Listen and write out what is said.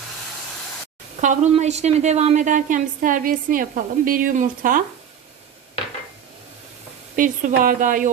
Kavrulma işlemi devam ederken biz terbiyesini yapalım. Bir yumurta, bir su bardağı yoğurt.